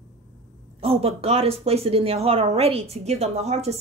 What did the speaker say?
Oh, but God has placed it in their heart already to give them the heart to